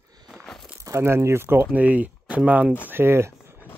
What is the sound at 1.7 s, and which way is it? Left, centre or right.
Speech, right.